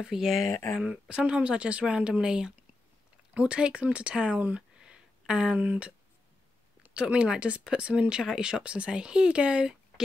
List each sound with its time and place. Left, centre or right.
0.0 s speech: centre
0.5 s speech: left
0.8 s speech: centre
4.6 s a sound: centre
5.6 s speech: right